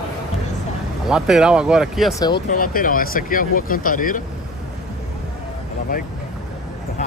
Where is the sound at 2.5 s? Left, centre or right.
Left.